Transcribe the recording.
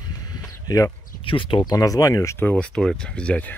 Я чувствовал по названию, что его стоит взять.